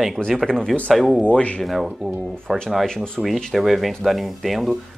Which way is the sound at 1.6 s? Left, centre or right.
Centre.